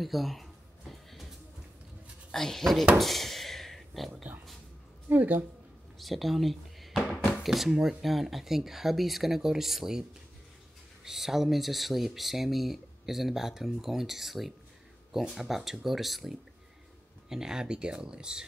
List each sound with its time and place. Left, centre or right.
0.0 s music: centre
2.3 s speech: centre
3.0 s a sound: centre
4.1 s speech: right
5.9 s a sound: centre
7.4 s speech: centre
11.1 s speech: centre